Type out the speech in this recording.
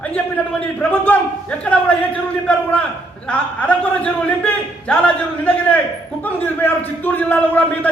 అని చెప్పినటువంటి ప్రభుత్వం ఎక్కడ కూడా ఏ చెరువులు నింపారు కూడా అరకొర చెరువులు నింపి చాలా చెరువులు నిండకనే కుప్పం తీసిపోయారు. చిత్తూరు జిల్లాలో కూడా మిగతా.